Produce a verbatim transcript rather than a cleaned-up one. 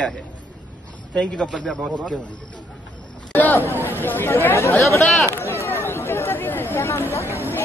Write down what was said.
है। Thank you Gabbar भैया, बहुत बहुत। आजा बेटा।